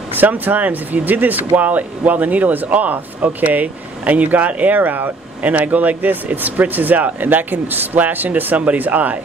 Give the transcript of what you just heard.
Sometimes if you did this while the needle is off, okay, and you got air out, and I go like this, it spritzes out, and that can splash into somebody's eye.